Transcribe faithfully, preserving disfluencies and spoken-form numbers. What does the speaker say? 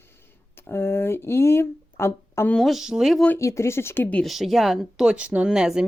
Е, і, а, а можливо, і трішечки більше. Я точно не заміряла.